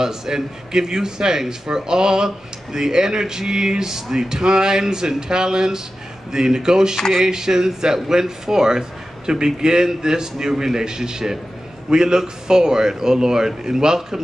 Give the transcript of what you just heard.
And give you thanks for all the energies, the times and talents, the negotiations that went forth to begin this new relationship. We look forward, O Lord, in welcoming.